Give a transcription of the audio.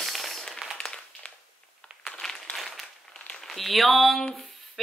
Young.